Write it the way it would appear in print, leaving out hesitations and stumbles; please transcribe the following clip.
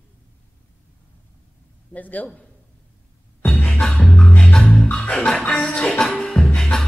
Let's go. Let's talk.